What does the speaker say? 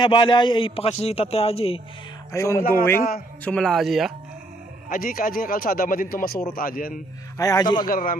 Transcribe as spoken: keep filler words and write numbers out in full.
Bali ay ay pakasi tate aji. Ay ongoing. Sumala aji ya. Aji ka aji nga kalsada madin tumasurot ajan. Ay aji. Tama.